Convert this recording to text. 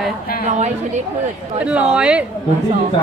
100ชนิดพืช เป็นร้อย กลุ่มที่